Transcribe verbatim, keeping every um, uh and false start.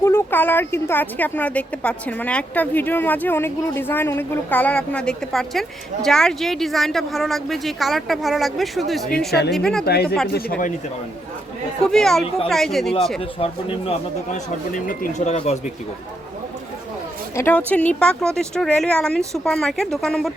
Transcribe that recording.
অনেকগুলো কালার কিন্তু আজকে আপনারা দেখতে পাচ্ছেন, মানে একটা ভিডিওর মাঝে অনেকগুলো ডিজাইন, অনেকগুলো কালার আপনারা দেখতে পাচ্ছেন। যার যে ডিজাইনটা ভালো লাগবে, যে কালারটা ভালো লাগবে, শুধু স্ক্রিনশট দিবেন আর দ্রুত পাঠিয়ে দিবেন। সবাই নিতে পারবেন। খুবই অল্প প্রাইজে দিচ্ছে। আপনি সর্বনিম্ন, আপনার দোকানে সর্বনিম্ন তিনশো টাকা গজ বিক্রি করি। এটা হচ্ছে নিপা cloth store, railway আলামিন সুপার মার্কেট, দোকান নম্বর।